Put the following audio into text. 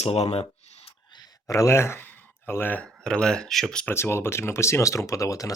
Словами, реле, але реле, щоб спрацювало, потрібно постійно струм подавати. На